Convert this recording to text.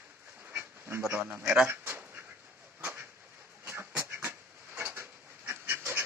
Yang berwarna merah.